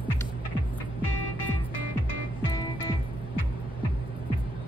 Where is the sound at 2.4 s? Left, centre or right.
Centre.